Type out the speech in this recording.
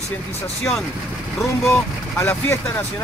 Concientización rumbo a la fiesta nacional.